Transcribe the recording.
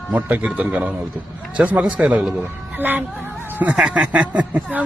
मोठा कीर्तनकार होणार तू. चष्मा कसं काय लागला तुला? लहानपण.